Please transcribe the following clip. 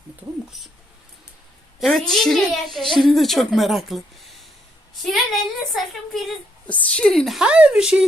Tamam mı kuzum? Evet Şirin de Şirin. Şirin de çok meraklı. Şirin elini sakın priz. Şirin her şeyi.